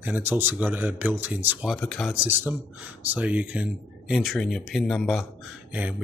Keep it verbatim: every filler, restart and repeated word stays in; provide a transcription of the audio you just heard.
And it's also got a built-in swiper card system, so you can enter in your PIN number and